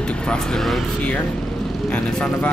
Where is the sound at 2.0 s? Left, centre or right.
Left.